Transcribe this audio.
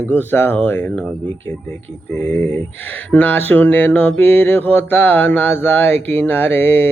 গুসা হয় নবীকে দেখিতে। না শুনে নবীর কথা না যায় কিনারে।